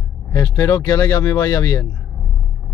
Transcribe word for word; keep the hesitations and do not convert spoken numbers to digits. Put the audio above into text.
Espero que ahora ya me vaya bien.